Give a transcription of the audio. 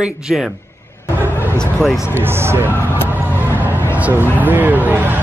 Gym. This place is sick. So literally,